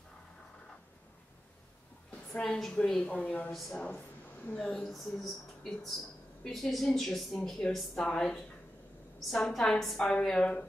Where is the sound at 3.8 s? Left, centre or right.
Left.